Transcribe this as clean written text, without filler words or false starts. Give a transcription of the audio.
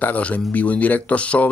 En vivo, en directo sobre.